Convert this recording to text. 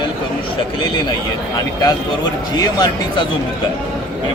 करू शकलेले नाही आहेत. आणि त्याचबरोबर GMRTचा जो मुद्दा आहे आणि